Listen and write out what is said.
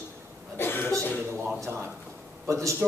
that you have seen in a long time. But the story.